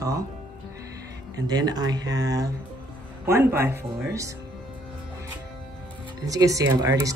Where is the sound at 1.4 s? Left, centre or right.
Centre.